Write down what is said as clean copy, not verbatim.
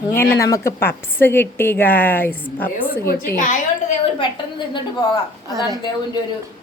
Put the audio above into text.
ഇങ്ങനെ നമുക്ക് പപ്സ് കിട്ടി ഗായ്സ്, പപ്സ് കിട്ടി. ആയതുകൊണ്ട് ദേവ് പെട്ടെന്ന് തിന്നിട്ട് പോകാം. അതാണ് ദേവുവിന്റെ ഒരു.